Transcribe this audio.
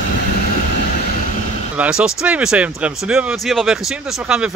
Er waren zelfs twee museumtrams. En nu hebben we het hier wel weer gezien, dus we gaan weer